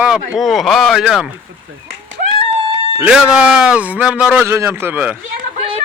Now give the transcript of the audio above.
Попугаєм! Лена, з днем народженням тебе!